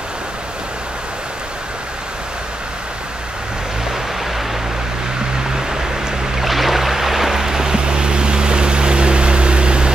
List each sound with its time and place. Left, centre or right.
5.4 s boat: centre
6.4 s a sound: centre
7.7 s vehicle: right